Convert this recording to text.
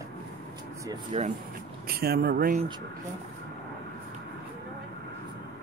See if you're in camera range. Okay.